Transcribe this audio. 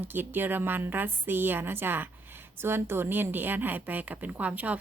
กฤษเยอรมันรัสเซียเนาะจ้ะส่วนตัวเน้นที่แอดให้ไปก็เป็นความชอบ